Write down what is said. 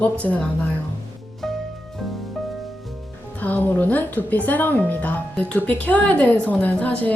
무겁지는 않아요. 다음으로는 두피 세럼입니다. 두피 케어에 대해서는 사실